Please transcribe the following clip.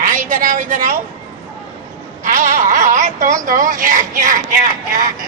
हाँ, इधर आओ, इधर आओ। आओ, आओ, आओ, तो।